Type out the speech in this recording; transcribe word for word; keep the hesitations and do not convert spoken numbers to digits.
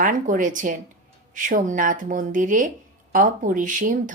করেছেন। সোমনাথ মন্দিরে অপরিসীম।